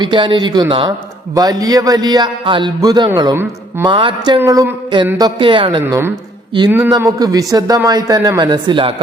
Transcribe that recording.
സംഭവിക്കാനിരിക്കുന്ന വലിയ വലിയ അത്ഭുതങ്ങളും മാറ്റങ്ങളും എന്തൊക്കെയാണെന്നും ഇന്ന് നമുക്ക് വിശദമായി തന്നെ മനസ്സിലാക്കാം.